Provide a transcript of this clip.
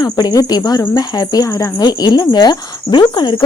அப்படின்னு தீபா ரொம்ப ஹாப்பி ஆகுறாங்க. இல்லைங்க, ப்ளூ கலருக்கு.